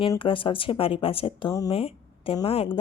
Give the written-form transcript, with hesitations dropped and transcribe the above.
Crusher છે મારી પાસે, તો મેં તેમાં એકદમ.